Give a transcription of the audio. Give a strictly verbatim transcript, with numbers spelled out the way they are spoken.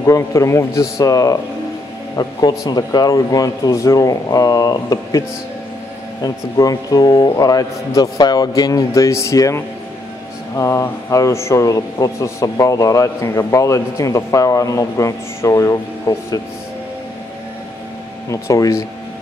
Going to remove this uh, codes in the car. We're going to zero uh, the pits and going to write the file again in the E C M. Uh, I will show you the process about the writing, about editing the file. I'm not going to show you because it's not so easy.